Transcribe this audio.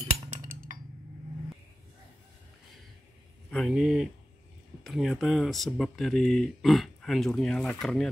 Nah, ini ternyata sebab dari hancurnya laker ini.